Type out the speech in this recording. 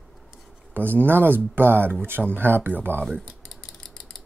But it's not as bad, which I'm happy about it.